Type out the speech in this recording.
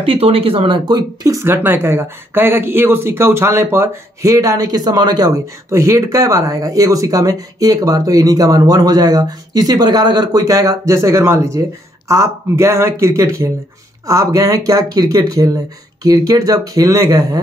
घटित होने की संभावना, कोई फिक्स घटना है, कहेगा कि एगो सिक्का उछालने पर हेड आने की संभावना क्या होगी, तो हेड कै बार आएगा एगो सिक्का में, एक बार, तो एनी का मान 1 हो जाएगा। इसी प्रकार अगर कोई कहेगा, जैसे अगर मान लीजिए आप गए हैं क्रिकेट खेलने, आप गए हैं क्या क्रिकेट खेलने, क्रिकेट जब खेलने गए हैं।